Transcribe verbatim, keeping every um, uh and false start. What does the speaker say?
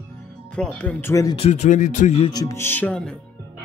Prop M twenty-two twenty-two YouTube channel.